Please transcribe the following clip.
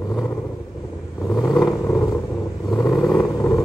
(no speech)